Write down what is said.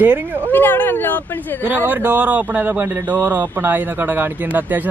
പിന്നെ അവിടെ കണ്ടില്ലേ ഓപ്പൺ ചെയ്തത്? പിന്നെ ഒരു ഡോർ ഓപ്പൺ ചെയ്തപ്പോ കണ്ടില്ലേ, ഡോർ ഓപ്പൺ ആയി എന്നൊക്കെ അവിടെ കാണിക്കുന്നുണ്ട്. അത്യാവശ്യം.